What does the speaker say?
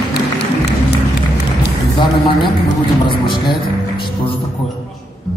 И в данный момент мы будем размышлять, что же такое.